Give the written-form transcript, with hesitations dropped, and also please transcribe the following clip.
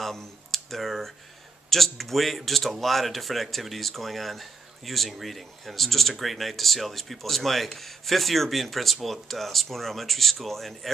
There are just a lot of different activities going on using reading, and it's just a great night to see all these people. This is my fifth year being principal at Spooner Elementary School, and